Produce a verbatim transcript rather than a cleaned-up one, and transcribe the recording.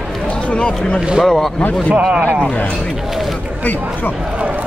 No, prima di Guarda qua. Ehi, ciao.